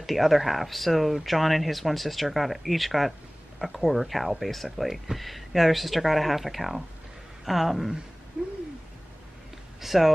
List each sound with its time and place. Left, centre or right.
0.0 s speech: centre
8.4 s owl: right
9.8 s speech: centre